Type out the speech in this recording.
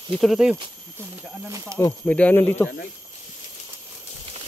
Dito na tayo. Dito, may daanan ng tao. Oh, may daanan dito.